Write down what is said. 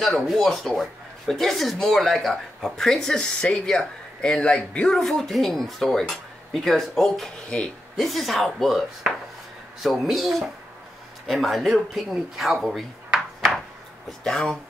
Another war story. But this is more like a princess savior and like beautiful thing story. Because, okay, this is how it was. So me and my little pygmy cavalry was down.